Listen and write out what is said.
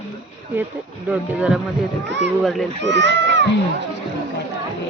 येते डोके जरा मध्ये येते, किती उभारलेले पोरी.